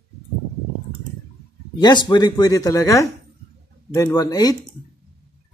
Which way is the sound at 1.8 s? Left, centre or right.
Centre.